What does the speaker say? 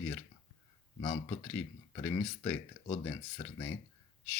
Вірно. Нам потрібно перемістити один сірник,